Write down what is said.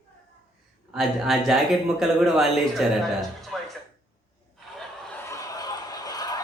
ఆ జాకెట్ ముక్కలు కూడా వాళ్ళే ఇచ్చారట. చూపించమని ఇచ్చారు.